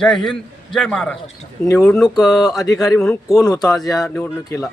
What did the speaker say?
जय हिंद, जय महाराष्ट्र. निवडणूक अधिकारी म्हणून कोण होता आज या निवडणुकीला?